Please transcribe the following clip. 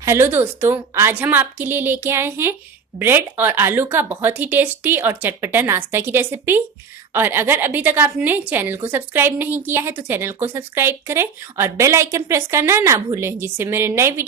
Hello दोस्तों, आज हम आपके लिए लेके आए हैं ब्रेड और आलू का बहुत ही टेस्टी और चटपटा नाश्ता की रेसिपी। और अगर अभी तक आपने चैनल को सब्सक्राइब नहीं किया है तो चैनल को सब्सक्राइब करें और bell icon press करना ना भूलें, जिससे मेरे नए वीडियो।